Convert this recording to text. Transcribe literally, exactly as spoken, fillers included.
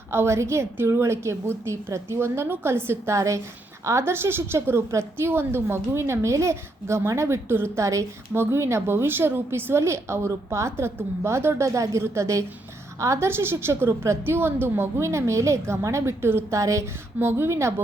ಅವರಿಗೆ ತಿಳುವಳಿಕೆ, ಬುದ್ಧಿ ಪ್ರತಿಯೊಂದನ್ನು ಕಲಿಸುತ್ತಾರೆ. ಆದರ್ಶ ಶಿಕ್ಷಕರು ಪ್ರತಿಯೊಂದು ಮಗುವಿನ ಮೇಲೆ ಗಮನವಿಟ್ಟಿರುತ್ತಾರೆ. ಮಗುವಿನ ಭವಿಷ್ಯ ರೂಪಿಸುವಲ್ಲಿ ಅವರ ಪಾತ್ರ ತುಂಬ ದೊಡ್ಡದಾಗಿರುತ್ತದೆ. ಆದರ್ಶ ಶಿಕ್ಷಕರು ಪ್ರತಿಯೊಂದು ಮಗುವಿನ ಮೇಲೆ ಗಮನವಿಟ್ಟಿರುತ್ತಾರೆ. ಮಗುವಿನ.